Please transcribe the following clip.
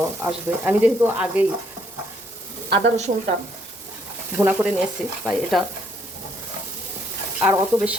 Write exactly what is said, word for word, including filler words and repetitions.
আসবে। আমি যেহেতু আগেই আদা রসুনটা ভুনা করে নিয়েছি, তাই এটা আর অত বেশি।